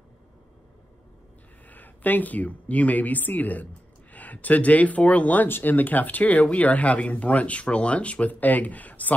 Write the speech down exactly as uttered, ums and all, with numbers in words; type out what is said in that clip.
Thank you. You may be seated. Today for lunch in the cafeteria, we are having brunch for lunch with egg, sausage,